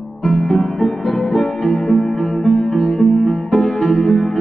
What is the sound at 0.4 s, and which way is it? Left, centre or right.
Music, centre.